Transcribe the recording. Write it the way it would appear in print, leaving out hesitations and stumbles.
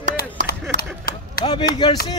Bobby Garcia.